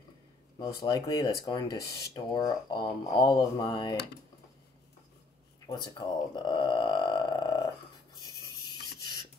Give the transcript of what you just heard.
Most likely that's going to store all of my, what's it called?